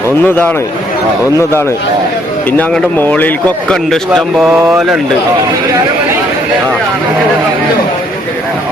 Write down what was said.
ഒന്നിതാണ്, ഒന്നിതാണ്. പിന്നെ അങ്ങോട്ട് മോളിലേക്കൊക്കെ ഉണ്ട്, ഇഷ്ടം പോലെ ഉണ്ട്. ആ.